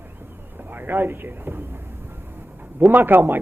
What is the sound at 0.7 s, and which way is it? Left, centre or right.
Speech, right.